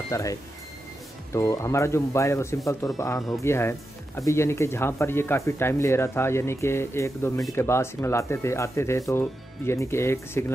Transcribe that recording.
आता रहे। तो हमारा जो मोबाइल है वो सिंपल तौर पर ऑन हो गया है अभी, यानी कि जहाँ पर ये काफ़ी टाइम ले रहा था, यानी कि 1-2 मिनट के बाद सिग्नल आते थे तो यानी कि एक सिग्नल।